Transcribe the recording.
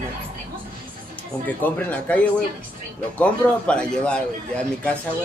Aunque compre en la calle, güey, lo compro para llevar, güey, ya a mi casa, güey.